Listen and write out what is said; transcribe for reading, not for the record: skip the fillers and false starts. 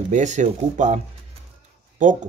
Vez se ocupa poco.